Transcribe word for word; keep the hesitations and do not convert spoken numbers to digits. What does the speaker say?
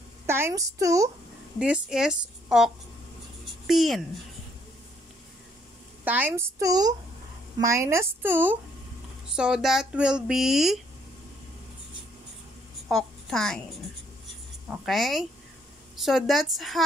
Times two, this is octene. Times two minus two, so that will be octyne. Okay? So that's how